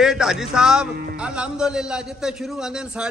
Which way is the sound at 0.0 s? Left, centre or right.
Centre.